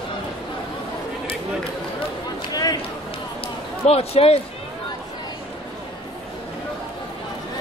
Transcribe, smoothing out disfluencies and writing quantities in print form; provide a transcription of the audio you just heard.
Come on, Shane.